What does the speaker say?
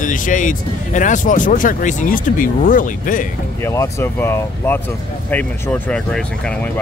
The shades and asphalt short track racing used to be really big. Yeah, lots of pavement short track racing kind of went by.